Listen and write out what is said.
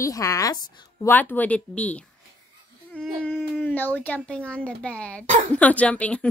Has, what would it be? No jumping on the bed. No jumping on.